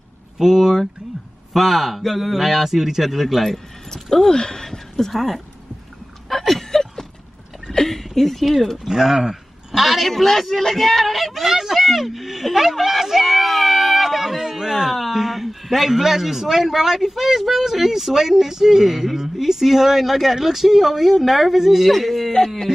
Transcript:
4, 5. Go, go, go. Now you all see what each other look like. Ooh, it's hot. He's cute. Yeah. Ah, they blushing. Look at them. They blushing. They blushing. They blush. You sweating, bro. Wipe your face, bro. You sweating and shit. You see her and look at it. Look, she over here nervous and shit. Yeah.